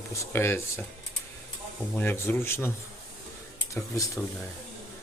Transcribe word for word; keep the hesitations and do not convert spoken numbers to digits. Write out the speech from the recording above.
Опускається. Кому як зручно, так виставляє.